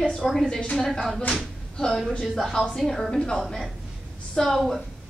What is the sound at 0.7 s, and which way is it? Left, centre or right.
Speech, centre.